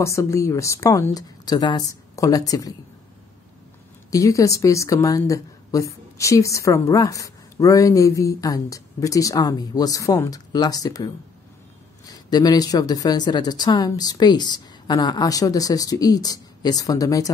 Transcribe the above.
Possibly respond to that collectively. The UK Space Command, with chiefs from RAF, Royal Navy and British Army, was formed last April. The Ministry of Defence said at the time, space and our assured access to it is fundamental.